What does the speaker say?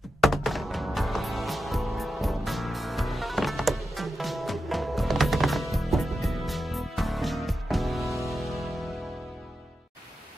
(no speech)